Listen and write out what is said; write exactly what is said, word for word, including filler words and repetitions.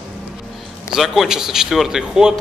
Закончился четвертый ход.